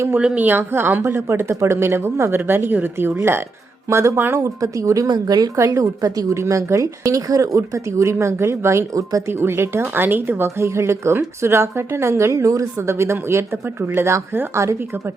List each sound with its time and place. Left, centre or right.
0.2 s speech: centre
4.4 s speech: right
5.0 s speech: right
5.5 s speech: right
9.4 s speech: right